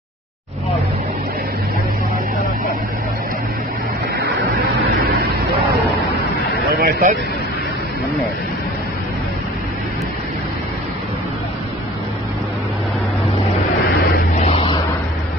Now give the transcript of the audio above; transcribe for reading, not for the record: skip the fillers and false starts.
Mai stați? Nu.